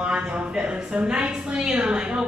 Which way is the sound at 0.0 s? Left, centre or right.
Right.